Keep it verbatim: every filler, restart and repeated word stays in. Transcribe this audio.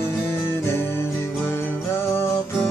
And anywhere I'll go.